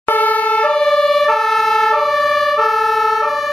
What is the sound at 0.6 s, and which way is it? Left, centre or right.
Emergency vehicle, centre.